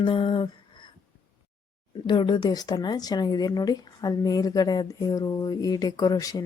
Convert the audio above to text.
ದೊಡ್ಡ ದೇವಸ್ಥಾನ ಚೆನ್ನಾಗಿದೆ ನೋಡಿ. ಅಲ್ಲಿ ಮೇಲ್ಗಡೆ ದೇವರು, ಈ ಡೆಕೋರೇಷನ್.